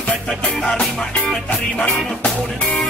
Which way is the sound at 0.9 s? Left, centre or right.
Centre.